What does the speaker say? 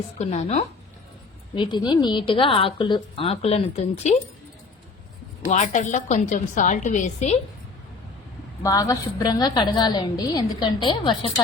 తీసుకున్నాను. వీటిని నీట్గా ఆకులను తుంచి వాటర్లో కొంచెం సాల్ట్ వేసి బాగా శుభ్రంగా కడగాలండి. ఎందుకంటే వర్షాకాలం.